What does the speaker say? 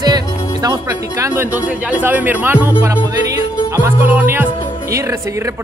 Estamos practicando, entonces ya le sabe mi hermano para poder ir a más colonias y seguir reportando.